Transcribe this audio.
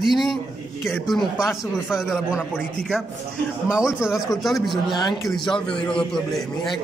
Che è il primo passo per fare della buona politica, ma oltre ad ascoltare bisogna anche risolvere i loro problemi.